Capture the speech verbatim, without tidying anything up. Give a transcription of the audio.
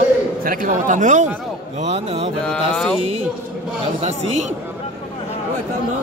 Será que ele vai votar não? Não, não, vai votar sim. Vai votar sim? Ué, tá não.